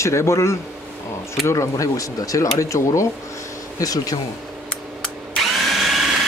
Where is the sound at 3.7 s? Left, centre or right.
Left.